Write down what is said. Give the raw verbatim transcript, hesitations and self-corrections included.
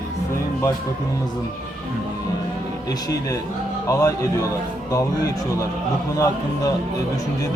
Sayın Başbakanımızın e, eşiyle alay ediyorlar, dalga geçiyorlar. Bu konu hakkında e, düşünce